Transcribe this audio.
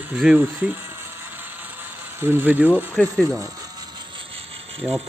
J'ai aussi sur une vidéo précédente. Et en